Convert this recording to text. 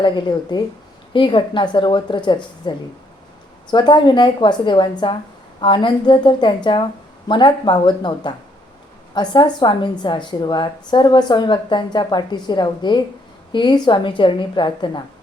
गेले होते. ही घटना सर्वत्र चर्चित झाली. स्वतः विनायक वासुदेवांचा आनंद तर त्यांच्या मनात मावत नव्हता. असा स्वामींचा आशीर्वाद सर्व स्वामी भक्तांच्या पाठीशी राहू दे, ही स्वामीचरणी प्रार्थना.